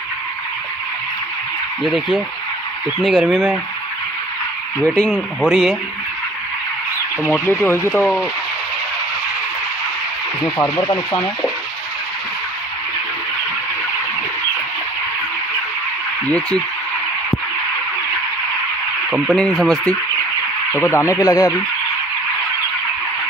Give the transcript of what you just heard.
ये देखिए इतनी गर्मी में वेटिंग हो रही है, तो मोर्टेलिटी होगी तो इसमें फार्मर का नुकसान है। ये चीज़ कंपनी नहीं समझती। देखो दाने पे लगे अभी।